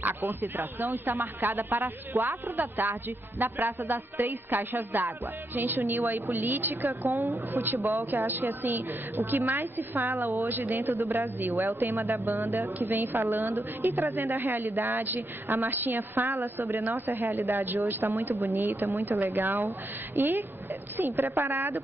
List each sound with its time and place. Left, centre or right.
0.0 s a woman's voice: right
2.2 s speech: right
2.8 s a woman's voice: right
7.1 s speech: right
8.2 s a woman's voice: right
13.9 s speech: right
14.2 s a woman's voice: right